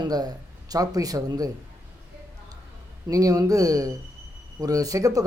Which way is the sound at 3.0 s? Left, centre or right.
Right.